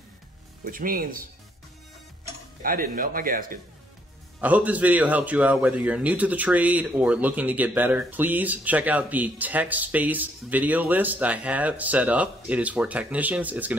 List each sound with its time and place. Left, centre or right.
0.7 s speech: right
2.6 s speech: right
4.4 s a man's voice: centre